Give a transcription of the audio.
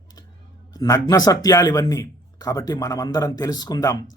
నగ్న సత్యాలు ఇవన్నీ. కాబట్టి మనమందరం తెలుసుకుందాం.